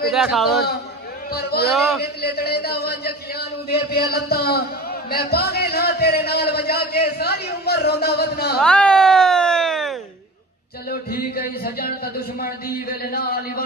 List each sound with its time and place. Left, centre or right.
0.1 s a man's voice: centre
1.3 s a man's voice: left
1.7 s a man's voice: centre
2.0 s a man's voice: left
8.5 s a sound: centre
10.9 s speech: left